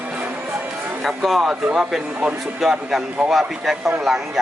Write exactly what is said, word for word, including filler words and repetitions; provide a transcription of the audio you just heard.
ครับก็ถือว่าเป็นคนสุดยอดเหมือนกัน เพราะว่าพี่แจ็คต้องล้าง